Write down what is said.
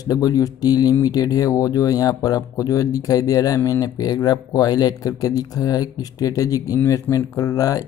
SW steel limited है वो जो है यहाँ पर आपको जो है दिखाई दे रहा है। मैंने पैराग्राफ को हाईलाइट करके दिखाया है कि स्ट्रेटेजिक इन्वेस्टमेंट कर रहा है।